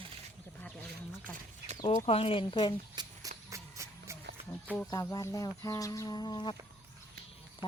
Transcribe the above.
จะพาไปเอารังนกกัน โอ้ของเล่นเพิ่น หลวงปู่กลับวัดแล้วครับ